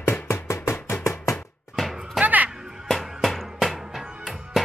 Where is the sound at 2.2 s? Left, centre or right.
Right.